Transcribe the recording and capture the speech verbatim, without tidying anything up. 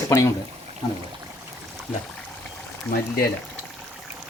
പണിയുണ്ട്. ആണല്ലോ, ഇല്ല, മല്ലിയില.